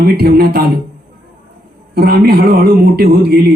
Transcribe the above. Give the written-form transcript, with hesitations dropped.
ठेवण्यात आलं. रामी हळूहळू मोठे होत गेली.